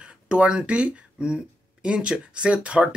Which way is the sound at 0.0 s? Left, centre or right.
Right.